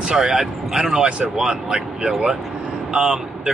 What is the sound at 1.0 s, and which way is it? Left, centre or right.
Speech, right.